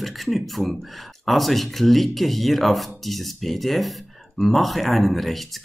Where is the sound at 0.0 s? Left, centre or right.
Centre.